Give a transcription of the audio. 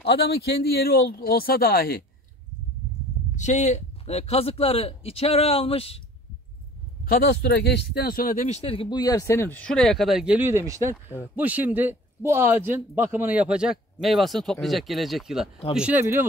Adamın kendi yeri olsa dahi kazıkları içeri almış. Kadastroya geçtikten sonra demişler ki bu yer senin, şuraya kadar geliyor demişler. Evet. Bu şimdi bu ağacın bakımını yapacak, meyvasını toplayacak gelecek yıla. Tabii. Düşünebiliyor musun?